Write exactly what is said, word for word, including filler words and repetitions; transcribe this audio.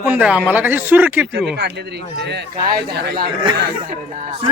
पण द्या आम्हाला कशी सुरखी पिऊ. काय झालं?